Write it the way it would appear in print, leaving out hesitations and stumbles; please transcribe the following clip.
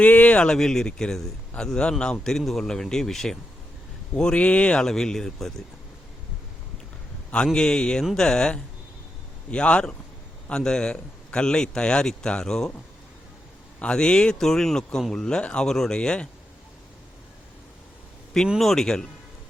ஒரே அளவில் இருக்கிறது. அதுதான் நாம் தெரிந்து கொள்ள வேண்டிய விஷயம். ஒரே அளவில் இருப்பது. அங்கே யார் அந்த கல்லை தயாரித்தாரோ அதே தொழில்நுட்பம் உள்ள அவருடைய பின்னோடிகள்.